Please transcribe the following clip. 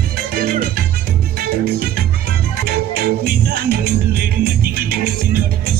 మితానుడు లేడు మట్టికి వచ్చినాడు.